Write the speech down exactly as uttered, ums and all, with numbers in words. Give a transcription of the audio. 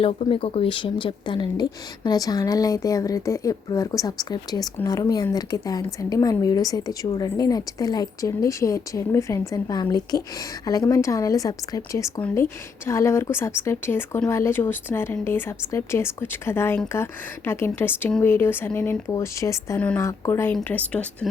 లోపు మీకు ఒక విషయం చెప్తానండి. మన ఛానల్ని అయితే ఎవరైతే ఇప్పటి వరకు సబ్స్క్రైబ్ చేసుకున్నారో మీ అందరికీ thanks అండి. మన వీడియోస్ అయితే చూడండి, నచ్చితే లైక్ చేయండి, షేర్ చేయండి మీ ఫ్రెండ్స్ అండ్ ఫ్యామిలీకి. అలాగే మన ఛానల్ని సబ్స్క్రైబ్ చేసుకోండి. చాలా వరకు సబ్స్క్రైబ్ చేసుకొని వాళ్ళే చూస్తున్నారండి. సబ్స్క్రైబ్ చేసుకోవచ్చు కదా, ఇంకా నాకు ఇంట్రెస్టింగ్ వీడియోస్ అన్నీ నేను పోస్ట్ చేస్తాను, నాకు కూడా ఇంట్రెస్ట్ వస్తుంది.